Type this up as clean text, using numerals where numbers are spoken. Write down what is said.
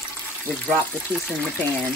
We drop the piece in the pan.